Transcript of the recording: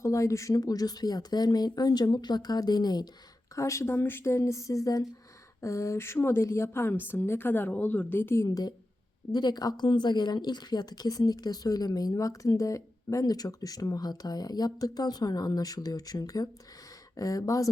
Kolay düşünüp ucuz fiyat vermeyin. Önce mutlaka deneyin. Karşıdan müşteriniz sizden şu modeli yapar mısın, ne kadar olur dediğinde direkt aklınıza gelen ilk fiyatı kesinlikle söylemeyin. Vaktinde ben de çok düştüm o hataya. Yaptıktan sonra anlaşılıyor çünkü. Bazı